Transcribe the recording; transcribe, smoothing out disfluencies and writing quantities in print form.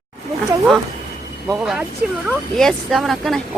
먹자고? 어, 먹어봐. 아침으로? Yes, 아무나 꺼내.